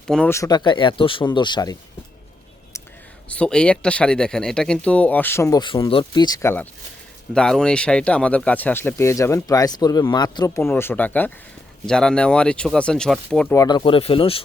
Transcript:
1500 টাকা এত সুন্দর শাড়ি। সো এই একটা শাড়ি দেখেন, এটা কিন্তু অসম্ভব সুন্দর, পিচ কালার, দারুণ। এই শাড়িটা আমাদের কাছে আসলে পেয়ে যাবেন। প্রাইস পড়বে মাত্র 1500 টাকা। যারা নেওয়ার ইচ্ছুক আছেন ঝটপট অর্ডার করে ফেলুন।